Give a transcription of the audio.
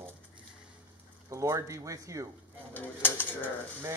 The Lord be with you. And with your spirit. May